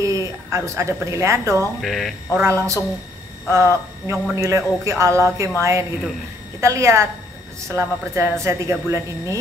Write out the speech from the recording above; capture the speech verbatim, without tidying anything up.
Harus ada penilaian dong. Oke. Orang langsung uh, nyong menilai oke ala oke main gitu. Hmm. Kita lihat selama perjalanan saya tiga bulan ini.